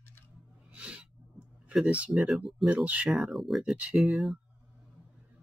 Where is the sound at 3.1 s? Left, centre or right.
Centre.